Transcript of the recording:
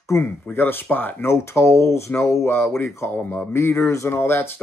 Boom, we got a spot. No tolls, no, what do you call them, meters and all that stuff.